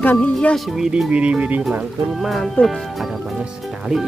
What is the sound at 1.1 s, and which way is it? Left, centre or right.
Speech, right.